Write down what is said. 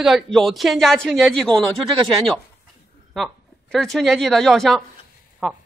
这个有添加清洁剂功能，就这个旋钮啊，这是清洁剂的药箱。好。